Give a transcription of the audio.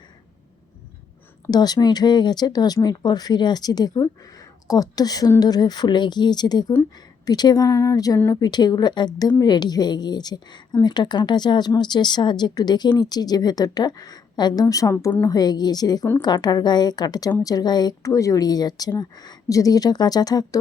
10 minute হয়ে গেছে, 10 minute পর ফিরে আসছি। দেখুন কত সুন্দর হয়ে ফুলে গিয়েছে। দেখুন পিঠে বানানোর জন্য পিঠেগুলো একদম রেডি হয়ে গিয়েছে। আমি একটা কাঁটা চামচের সাহায্যে একটু দেখে নিচ্ছি যে ভেতরটা একদম সম্পূর্ণ হয়ে গিয়েছে। দেখুন কাঁটার গায়ে, কাঁটা চামচের গায়ে একটুও জড়িয়ে যাচ্ছে না। যদি এটা কাঁচা থাকতো।